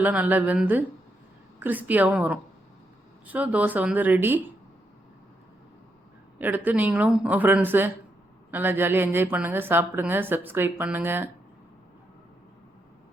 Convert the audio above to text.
எல்லாம் நல்லா வெந்து கிறிஸ்பியாகவும் வரும். ஸோ தோசை வந்து ரெடி. எடுத்து நீங்களும் உங்கள் ஃப்ரெண்ட்ஸு நல்லா ஜாலியாக என்ஜாய் பண்ணுங்கள், சாப்பிடுங்க, சப்ஸ்கிரைப் பண்ணுங்கள்.